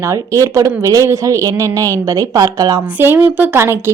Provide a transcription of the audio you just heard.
ஏற்படும் விளைவுகள் என்னென்ன என்பதை பார்க்கலாம். சேமிப்பு கணக்கில்.